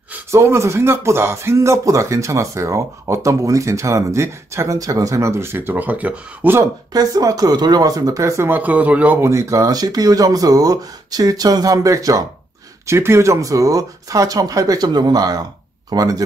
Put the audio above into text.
써보면서 생각보다 괜찮았어요. 어떤 부분이 괜찮았는지 차근차근 설명드릴 수 있도록 할게요. 우선 패스마크 돌려봤습니다. 패스마크 돌려보니까 CPU 점수 7300점, GPU 점수 4800점 정도 나와요. 그 말은 이제